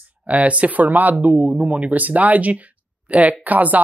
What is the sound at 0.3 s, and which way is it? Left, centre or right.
A woman's voice, right.